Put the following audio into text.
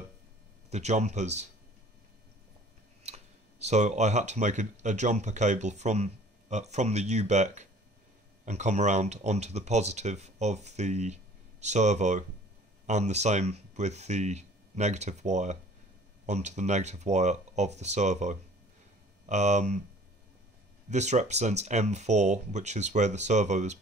The jumpers. So I had to make a jumper cable from the UBEC and come around onto the positive of the servo, and the same with the negative wire onto the negative wire of the servo. This represents M4, which is where the servo is